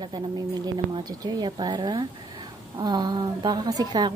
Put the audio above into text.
Talaga namimili ng mga chichirya para baka kasi.